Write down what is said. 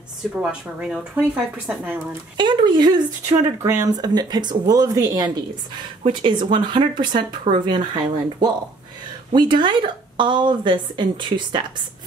Superwash Merino, 25% nylon. And we used 200 grams of KnitPicks Wool of the Andes, which is 100% Peruvian Highland wool. We dyed all of this in two steps.